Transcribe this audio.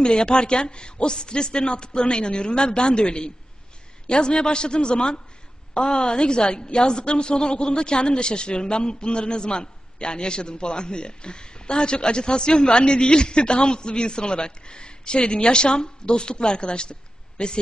Bile yaparken o streslerini attıklarına inanıyorum ve ben de öyleyim. Yazmaya başladığım zaman aa ne güzel yazdıklarımı sonradan okuduğumda kendim de şaşırıyorum. Ben bunları ne zaman yani yaşadım falan diye. Daha çok ajitasyon ve anne değil, daha mutlu bir insan olarak. Şöyle diyeyim, yaşam, dostluk ve arkadaşlık ve